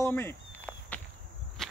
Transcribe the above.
Follow me.